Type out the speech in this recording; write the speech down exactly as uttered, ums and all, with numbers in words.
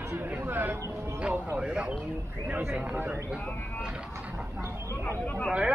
如果球嚟啦。